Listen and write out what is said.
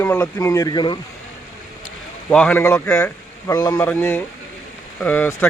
വെള്ളത്തിൽ മുങ്ങിയിരിക്കുകയാണ്. വാഹനങ്ങളൊക്കെ വെള്ളം നിറഞ്ഞ്.